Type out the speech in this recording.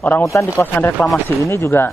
Orangutan di kawasan reklamasi ini juga